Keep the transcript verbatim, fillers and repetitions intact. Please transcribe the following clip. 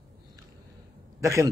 ده كان.